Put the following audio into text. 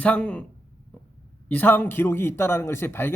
이상 기록이 있다라는 것이.